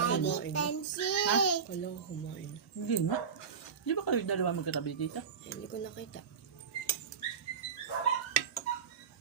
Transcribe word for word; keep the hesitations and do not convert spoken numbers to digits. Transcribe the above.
Kumain. Ha? Kala ko kumain. Hindi nga. Di ba kayo dalawa magkatabi dito? Eh, hindi ko nakita.